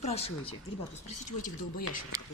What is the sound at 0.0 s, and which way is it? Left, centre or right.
Speech, centre.